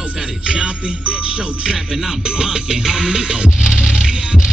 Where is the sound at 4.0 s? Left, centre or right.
Right.